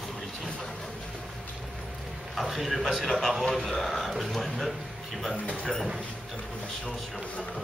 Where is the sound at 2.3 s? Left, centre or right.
Centre.